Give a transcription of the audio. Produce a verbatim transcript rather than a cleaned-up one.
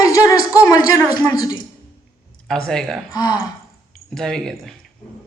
Jewellers, कोमल jewellers म्हणत होती. असं आहे का? हा. जावी घेतो.